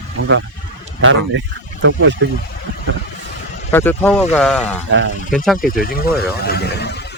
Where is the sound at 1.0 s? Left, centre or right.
Right.